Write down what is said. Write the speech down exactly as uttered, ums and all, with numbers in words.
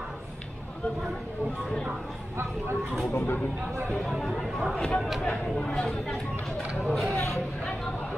Welcome, baby.